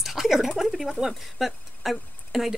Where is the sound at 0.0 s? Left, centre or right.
Centre.